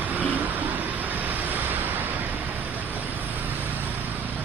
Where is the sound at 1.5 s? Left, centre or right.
Right.